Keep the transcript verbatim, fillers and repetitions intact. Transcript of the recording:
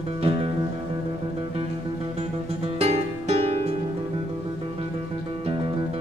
(no speech)